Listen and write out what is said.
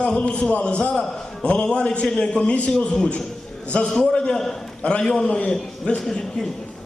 Голосували. Зараз голова лічильної комісії озвучить. За створення районної, ви скажіть кількість.